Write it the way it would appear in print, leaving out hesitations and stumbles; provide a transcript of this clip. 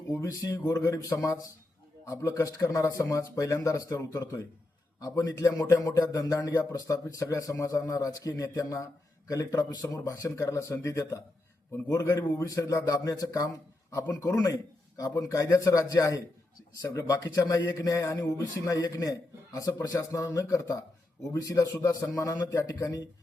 OBC गोरगरीब समाज, आपलं कष्ट करणारा समाज पहिल्यांदा रस्त्यावर उतरतोय. आपण इथल्या मोठ्या मोठ्या धनदांडग्या प्रस्थापित सगळ्या समाजांना, राजकीय नेत्यांना कलेक्टर ऑफिस समोर भाषण करायला संधी देता, पण गोरगरीब ओबीसीला दाबण्याचं काम आपण करू नये. आपण कायद्याचं राज्य आहे, सगळं बाकीच्यांना एक न्याय आणि ओबीसीना एक न्याय असं प्रशासनानं न करता ओबीसीला सुद्धा सन्मानानं त्या ठिकाणी.